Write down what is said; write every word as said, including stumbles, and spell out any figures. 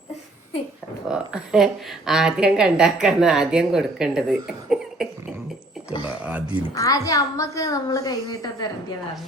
അപ്പോ ആദ്യം കണ്ടാക്കാന്ന് ആദ്യം കൊടുക്കേണ്ടത്. കണ്ടാ, ആദ്യം എനിക്ക്. ആദ്യം അമ്മക്ക് നമ്മള് കൈനീട്ടം തരേണ്ടതാണ്.